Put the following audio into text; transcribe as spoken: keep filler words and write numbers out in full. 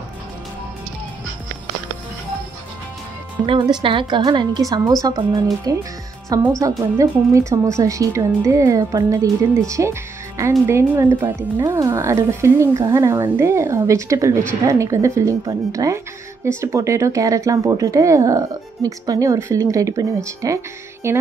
வந்து ஸ்நாக்காக நான் இன்றைக்கி சமோசா பண்ணலான்னு இருக்கேன். சமோசாவுக்கு வந்து ஹோம்மேட் சமோசா ஷீட் வந்து பண்ணது இருந்துச்சு. அண்ட் then வந்து பார்த்திங்கன்னா அதோடய ஃபில்லிங்காக நான் வந்து வெஜிடபிள் வச்சு தான் இன்றைக்கி வந்து ஃபில்லிங் பண்ணுறேன். ஜஸ்ட்டு பொட்டேட்டோ கேரட்லாம் போட்டுட்டு மிக்ஸ் பண்ணி ஒரு ஃபில்லிங் ரெடி பண்ணி வச்சுட்டேன். ஏன்னா.